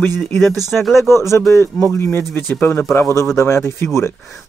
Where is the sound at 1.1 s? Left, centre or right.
Left.